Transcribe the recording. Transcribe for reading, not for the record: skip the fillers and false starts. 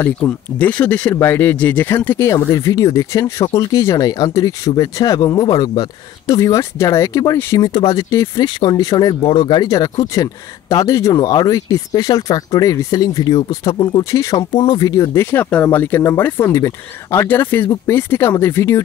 আলাইকুম। দেশ ও দেশের বাইরে যে যেখান থেকেই আমাদের ভিডিও দেখছেন সকলকেই জানাই আন্তরিক শুভেচ্ছা এবং মোবারকবাদ। তো ভিউয়ার্স, যারা একেবারে সীমিত বাজেটে ফ্রেশ কন্ডিশনের বড় গাড়ি যারা খুঁজছেন তাদের জন্য আরও একটি স্পেশাল ট্রাক্টরের রিসেলিং ভিডিও উপস্থাপন করছি। সম্পূর্ণ ভিডিও দেখে আপনারা মালিকের নাম্বারে ফোন দিবেন। আর যারা ফেসবুক পেজ থেকে আমাদের ভিডিও